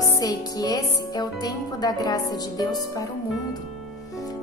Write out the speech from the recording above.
Sei que esse é o tempo da graça de Deus para o mundo.